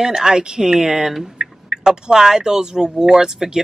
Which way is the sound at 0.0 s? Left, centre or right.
Centre.